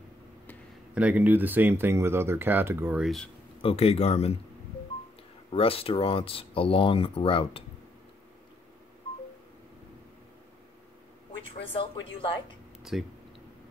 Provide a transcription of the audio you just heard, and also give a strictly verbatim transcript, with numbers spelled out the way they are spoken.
And I can do the same thing with other categories. Okay, Garmin. Restaurants along route. Which result would you like? See?